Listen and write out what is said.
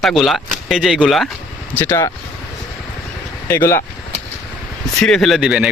পাতাগুলা, এই যে এইগুলা, যেটা এগুলা ছিঁড়ে ফেলে দিবেন।